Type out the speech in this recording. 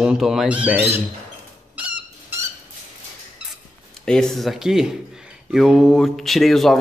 Um tom mais bege. Esses aqui, eu tirei os ovos.